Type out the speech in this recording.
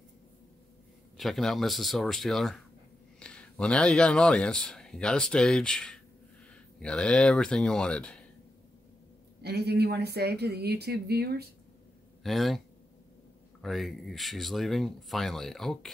Checking out Mrs. Silverstealer. Well, now you got an audience. You got a stage. You got everything you wanted. Anything you want to say to the YouTube viewers? Anything? She's leaving? Finally. Okay.